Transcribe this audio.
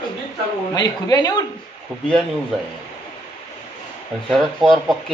म्हणजे खुबिया news. खुबिया news आहे, पण शरद पवार पक्के.